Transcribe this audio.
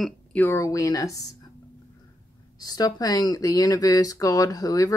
Your awareness. Stopping the universe, God, whoever